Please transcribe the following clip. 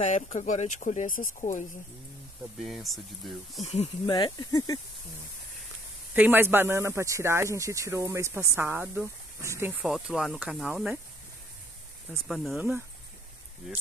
A época agora de colher essas coisas. Eita benção de Deus. Né? Tem mais banana pra tirar, a gente tirou o mês passado. A gente tem foto lá no canal, né? Das bananas.